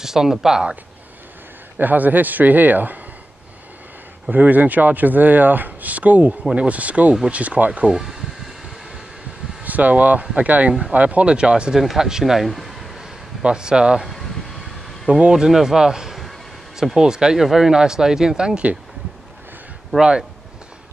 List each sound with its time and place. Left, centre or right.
0.0 s speech: centre
1.8 s speech: right
4.3 s speech: right
7.9 s speech: centre
9.6 s speech: right
11.8 s speech: centre
13.4 s speech: centre
15.0 s speech: right
15.3 s speech: centre
20.0 s speech: centre